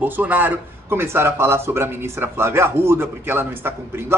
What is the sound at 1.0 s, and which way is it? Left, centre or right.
Speech, right.